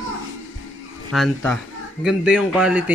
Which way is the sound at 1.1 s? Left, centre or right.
Centre.